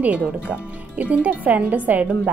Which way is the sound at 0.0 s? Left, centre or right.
Right.